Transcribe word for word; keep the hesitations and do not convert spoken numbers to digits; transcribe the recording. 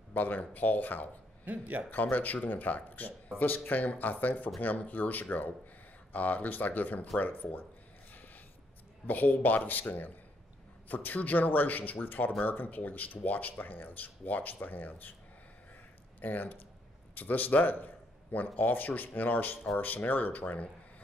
By the name of Paul Howe. Mm, yeah. Combat Shooting and Tactics. Yeah. This came, I think, from him years ago. Uh, at least I give him credit for it. The whole body scan. For two generations, we've taught American police to watch the hands, watch the hands. And to this day, when officers in our, our scenario training